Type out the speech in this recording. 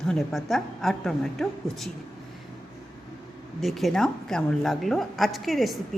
ধনেপাতা আর টমেটো কুচি। দেখে নাও কেমন লাগলো আজকের রেসিপি।